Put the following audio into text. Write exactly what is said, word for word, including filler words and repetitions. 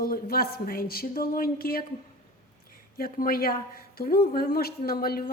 У вас менші долоньки, як, як моя, тому ви можете намалювати.